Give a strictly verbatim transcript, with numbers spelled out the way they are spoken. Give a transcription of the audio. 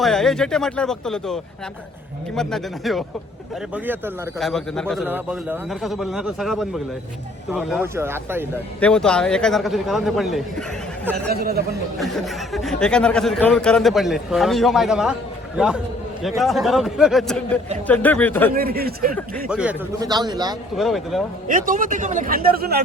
हे जेटे म्हटल्यावर बघतो तो आणि आमका किंमत नाही देणार ह्यो. अरे बघूया तर नरकासूर. काय बघतो? नरकासूर बघला बघला. नरकासूर बघला, नरकासूर सगळा बंद बघलाय. तू बघला? बघू आता येईल. ते होतो एका नरकासूर करंदे पडले, एका नरकासूर करून करंदे पडले. आणि ह्यो माहिती मा या एका गरम चड्डे चड्डे मिळतात. बघूया चल, तुम्ही जाऊन येला. तू बरोबर येतो. ए तो मग त्याच्या खांद्यावर.